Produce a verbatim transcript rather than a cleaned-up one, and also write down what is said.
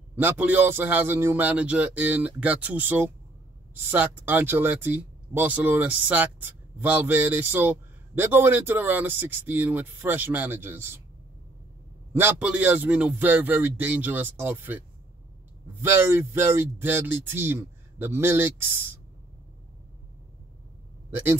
Napoli also has a new manager in Gattuso, sacked Ancelotti. Barcelona sacked Valverde. So they're going into the round of sixteen with fresh managers. Napoli, as we know, very, very dangerous outfit. Very, very deadly team. The Miliks, the